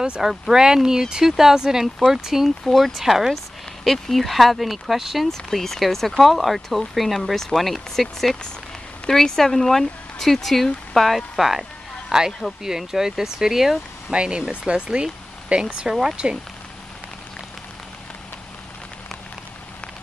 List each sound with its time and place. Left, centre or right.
0.2 s speech: centre
2.6 s speech: centre
12.6 s speech: centre
14.1 s speech: centre